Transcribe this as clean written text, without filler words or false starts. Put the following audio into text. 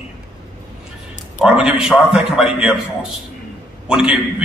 और मुझे विश्वास है कि हमारी एयरफोर्स उनके।